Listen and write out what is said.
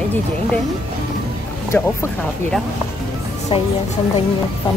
Di chuyển đến chỗ phức hợp gì đó. Say something fun.